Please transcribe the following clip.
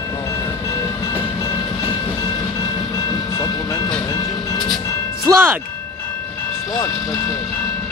Oh, okay. Supplemental engine? Slug! Slug, that's right.